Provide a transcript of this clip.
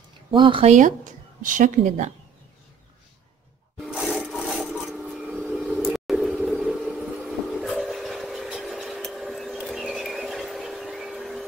وهخيط بالشكل ده.